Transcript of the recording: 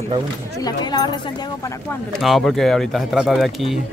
Pregunta. ¿Y la calle de la Barra de Santiago para cuándo? No, porque ahorita se trata de aquí.